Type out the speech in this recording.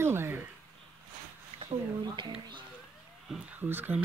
Killer? No one cares. Who's gonna